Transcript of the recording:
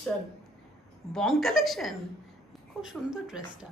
বং collection, খুব সুন্দর ড্রেসটা।